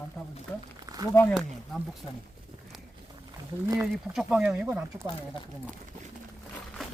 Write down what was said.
많다 보니까 이 방향이 남북선이. 그래서 이게 북쪽 방향이고 남쪽 방향이다 그런 얘기.